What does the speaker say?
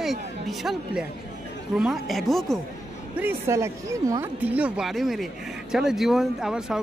বিশাল player Croma এগোগো, আরে সালা কি মা দিল বারে মেরে। চলো জীবন আবার।